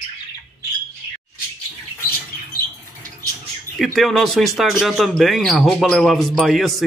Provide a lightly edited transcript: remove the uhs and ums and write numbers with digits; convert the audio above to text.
E tem o nosso Instagram também, @leoavesbahia.